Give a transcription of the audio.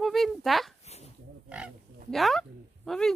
Må vente. Ja, må vente.